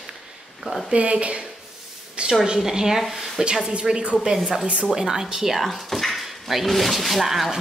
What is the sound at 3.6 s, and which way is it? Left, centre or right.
Speech, right.